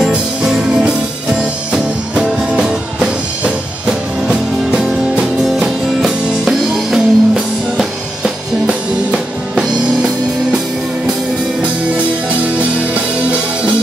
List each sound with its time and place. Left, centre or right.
0.0 s music: centre
2.1 s music: centre